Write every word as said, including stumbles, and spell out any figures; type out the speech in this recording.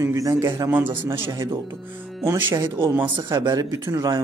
Süngüdən qəhrəmancasına şəhid oldu. Onun şəhid olması xəbəri bütün rayon.